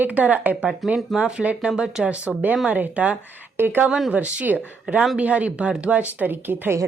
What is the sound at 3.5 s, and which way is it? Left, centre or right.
Speech, right.